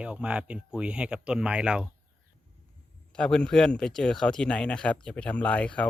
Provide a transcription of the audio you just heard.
ออกมาเป็นปุ๋ยให้กับต้นไม้เรา ถ้าเพื่อนๆไปเจอเขาที่ไหนนะครับอย่าไปทำร้ายเขา